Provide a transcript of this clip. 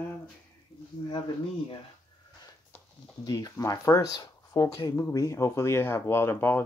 You have the me, my first 4K movie. Hopefully, I have Wilder Ball.